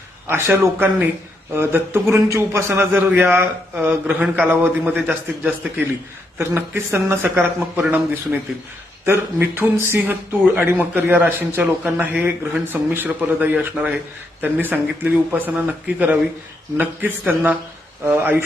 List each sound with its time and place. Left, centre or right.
0.3 s a man's voice: right
2.9 s a man's voice: right
6.4 s speech: right